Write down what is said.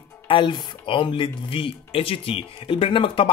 1000 عملة VHT. البرنامج طبعا.